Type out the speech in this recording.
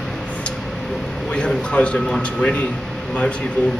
We haven't closed our mind to any motive or